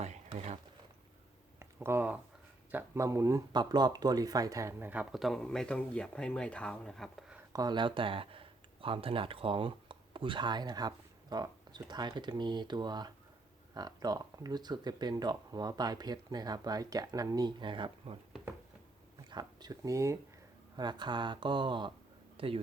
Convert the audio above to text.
นะครับ ก็จะมาหมุนปรับรอบตัวหรี่ไฟแทนนะครับ ก็ต้องไม่ต้องเหยียบให้เมื่อยเท้านะครับ ก็แล้วแต่ ความถนัดของผู้ใช้นะครับ ก็สุดท้ายก็จะมีตัว ดอกรู้สึกจะเป็นดอกหัวปลายเพชรนะครับ ไว้แกะนั่นนี่นะครับ ชุดนี้ ราคาก็จะอยู่